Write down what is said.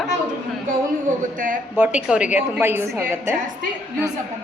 ಹೌದು, ಗೌನ್ಗೆ ಹೋಗುತ್ತೆ. ಬಾಟಿಕ್ ಅವರಿಗೆ ತುಂಬ ಯೂಸ್ ಆಗುತ್ತೆ. ಜಾಸ್ತಿ ಯೂಸಬಲ್.